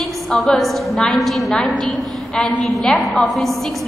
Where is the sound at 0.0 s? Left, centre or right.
Centre.